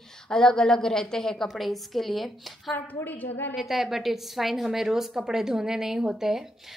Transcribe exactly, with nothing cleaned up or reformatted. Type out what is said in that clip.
अलग अलग रहते हैं कपड़े, इसके लिए। हाँ, थोड़ी जगह लेता है but it's fine, हमें रोज़ कपड़े धोने नहीं होते हैं।